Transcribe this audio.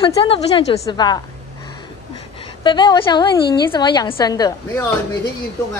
真的不像98。伯伯，我想问你，你怎么养生的？没有，每天运动啊。